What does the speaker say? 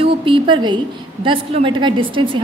वो P पर गई, 10 किलोमीटर का डिस्टेंस।